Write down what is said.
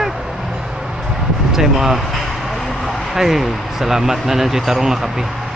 Sa mga ay, salamat na nandiyan tarong nga kape.